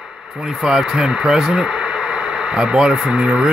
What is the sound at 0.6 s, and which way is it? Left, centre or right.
Speech, centre.